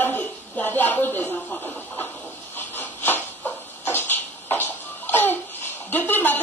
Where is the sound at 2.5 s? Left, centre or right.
Left.